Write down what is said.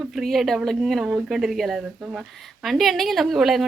Free ആയിട്ട് നമ്മളിങ്ങനെ പോയിക്കൊണ്ടിരിക്കുകയല്ലായിരുന്നു. ഇപ്പം വണ്ടി ഉണ്ടെങ്കിൽ നമുക്ക് ഇവിടെ.